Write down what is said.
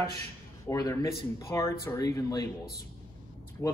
Or they're missing parts or even labels. Well,